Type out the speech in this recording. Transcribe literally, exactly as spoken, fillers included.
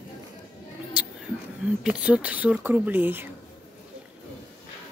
пятьсот сорок рублей.